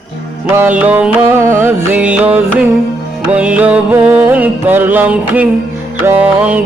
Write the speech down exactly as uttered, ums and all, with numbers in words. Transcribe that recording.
মালো মাজিল জি বলল বোন করলাম কি রং।